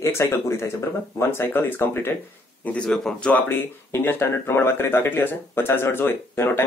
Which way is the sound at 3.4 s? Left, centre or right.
Left.